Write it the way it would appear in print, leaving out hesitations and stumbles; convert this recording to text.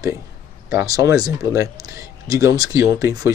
Tá? Só um exemplo, né? Digamos que ontem foi